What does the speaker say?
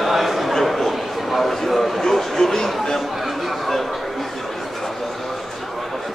In your pocket. You link them.